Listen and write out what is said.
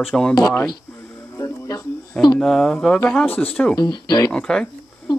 Going by, and other houses too. Okay.